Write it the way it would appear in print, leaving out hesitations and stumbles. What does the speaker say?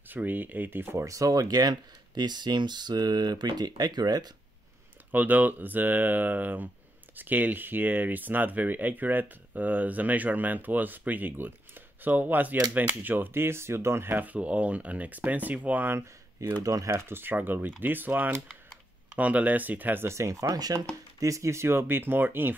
384. So again, this seems pretty accurate, although the scale here is not very accurate. The measurement was pretty good. So what's the advantage of this? You don't have to own an expensive one. You don't have to struggle with this one. Nonetheless, it has the same function. This gives you a bit more info.